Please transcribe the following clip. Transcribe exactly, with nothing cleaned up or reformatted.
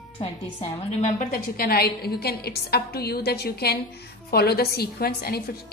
twenty-seven. Remember that you can write, you can, it's up to you that you can follow the sequence, and if it,